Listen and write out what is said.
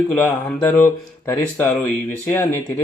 అందరూ తరిస్తారు. ఈ విషయాన్ని.